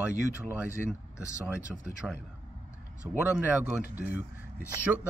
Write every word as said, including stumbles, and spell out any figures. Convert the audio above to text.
By utilizing the sides of the trailer. So what I'm now going to do is shut